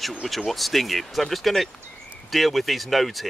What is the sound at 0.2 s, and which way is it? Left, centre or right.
Speech, centre.